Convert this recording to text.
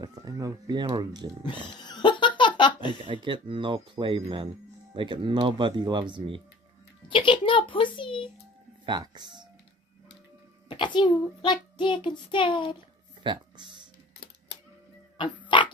I'm a virgin. Like, I get no play, man. Like, nobody loves me. You get no pussy. Facts. Because you like dick instead. Facts. I'm fucking.